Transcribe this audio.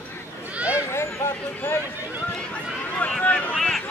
Hey, Patrick, hey!